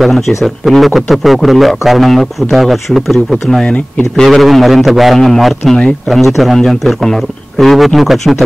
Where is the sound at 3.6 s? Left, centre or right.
Left.